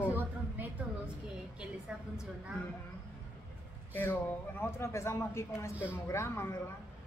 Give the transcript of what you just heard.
Otros métodos que les ha funcionado. Pero nosotros empezamos aquí con un espermograma, ¿verdad?